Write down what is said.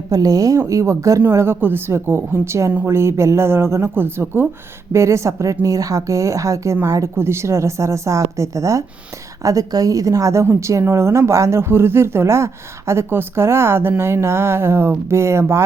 ಪಲ್ಯ ಈ ಒಗ್ಗರ್ಣೆ ಒಳಗೆ ಕುದಿಸ್ಬೇಕು. ಹುಣಸೆ ಹಣ್ಣು ಹುಳಿ ಬೆಲ್ಲದೊಳಗನ ಕುದಿಸ್ಬೇಕು. ಬೇರೆ ಸಪ್ರೇಟ್ ನೀರು ಹಾಕಿ ಹಾಕಿ ಮಾಡಿ ಕುದಿಸ್ರೆ ರಸ ರಸ ಆಗ್ತೈತದ. ಅದಕ್ಕೆ ಇದನ್ನು ಅದ ಹುಣಸೆ ಹಣ್ಣೊಳಗನ ಅಂದ್ರೆ ಹುರಿದಿರ್ತೇವಲ್ಲ, ಅದಕ್ಕೋಸ್ಕರ ಅದನ್ನು ಏನು ಭಾಳ.